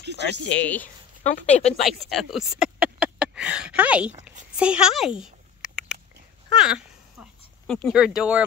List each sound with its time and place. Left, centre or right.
0.5 s speech: centre
1.2 s a woman's voice: left
1.9 s speech: centre
6.5 s speech: centre